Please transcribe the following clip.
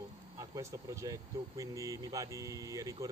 A questo progetto, quindi mi va di ricordare.